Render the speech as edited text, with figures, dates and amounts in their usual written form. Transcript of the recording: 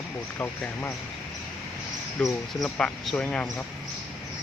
โบสถ์เก่าแก่มาก ดูศิลปะสวยงามครับ